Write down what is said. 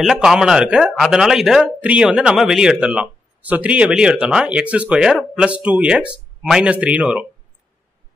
காமனா இருக்கு. அதனால இதை 3 வந்து நம்ம வெளியே எடுத்துடலாம். ஸோ 3 வெளியே எடுத்தோம்னா x square plus 2x minus 3ன்னு வரும்.